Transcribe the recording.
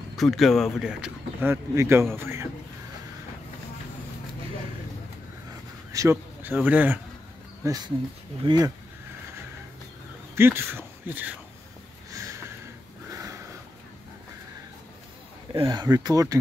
Could go over there too, but we go over here. Shop is over there. Restaurant over here. Beautiful, beautiful. Yeah, reporting.